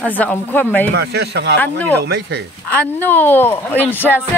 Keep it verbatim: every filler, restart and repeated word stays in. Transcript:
A za awm khawp mai. Mahse sangha An nu lo mai thei. An nu in hria se.